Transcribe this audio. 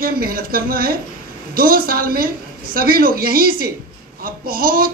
मेहनत करना है। 2 साल में सभी लोग यहीं से आप बहुत।